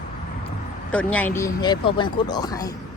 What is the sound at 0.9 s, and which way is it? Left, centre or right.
Speech, centre.